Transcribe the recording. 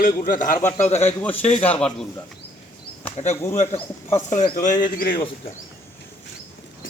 গরুটা ধারবাটটাও দেখাই দেবো, সেই ধারবাট গরুটা। একটা গরু একটা খুব ফার্স্ট কালার একটা, এদিকে এই বছরটা।